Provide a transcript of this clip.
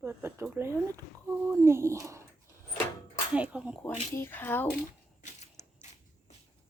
เปิดประตูแล้วนะทุกคนนี่ ให้ของขวัญที่เขา